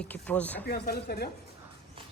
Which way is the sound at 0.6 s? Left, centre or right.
Left.